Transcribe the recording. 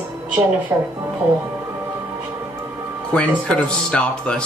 Jennifer Pohl. Quinn could have stopped this.